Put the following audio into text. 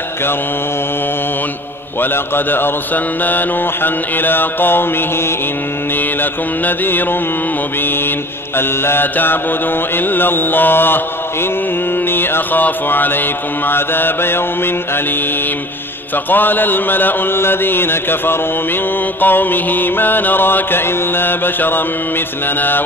يتذكرون. ولقد أرسلنا نوحا إلى قومه إني لكم نذير مبين ألا تعبدوا إلا الله إني أخاف عليكم عذاب يوم أليم. فقال الملأ الذين كفروا من قومه ما نراك إلا بشرا مثلنا.